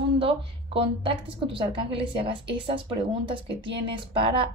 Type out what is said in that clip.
Contactes con tus arcángeles y hagas esas preguntas que tienes para